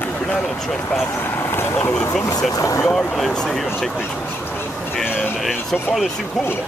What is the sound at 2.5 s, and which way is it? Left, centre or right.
Speech, left.